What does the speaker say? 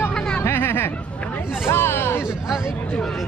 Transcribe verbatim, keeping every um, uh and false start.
হ্যাঁ হ্যাঁ হ্যাঁ।